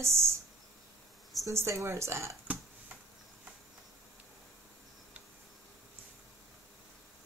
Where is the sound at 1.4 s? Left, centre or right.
Right.